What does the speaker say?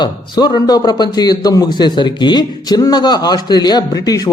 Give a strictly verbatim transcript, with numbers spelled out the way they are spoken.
So రెండో ప్రపంచ యుద్ధం ముగిసేసరికి చిన్నగా ఆస్ట్రేలియా బ్రిటిష్.